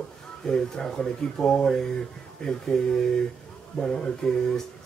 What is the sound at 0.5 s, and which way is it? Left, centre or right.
Speech, centre.